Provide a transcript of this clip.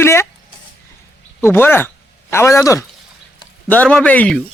લે, ઊભો રે, આવાજ આવતો ને. દરમાં પી ગયું.